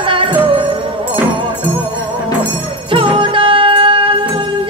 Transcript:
초당.